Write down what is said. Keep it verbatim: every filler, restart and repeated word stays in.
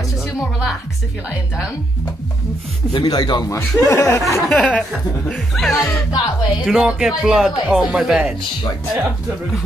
It's just you're more relaxed if you're lying down. Let me lie down, man. Lie that way. Do not get blood on my bed. Right. I have to.